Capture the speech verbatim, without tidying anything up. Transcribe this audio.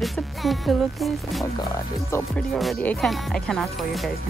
It's a cool pillowcase. Oh my god, it's so pretty already. I can't I cannot show you guys.